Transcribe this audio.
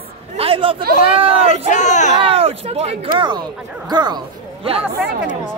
I love the pouch! Yeah! Pouch! Boy, girl. Girl. Yes.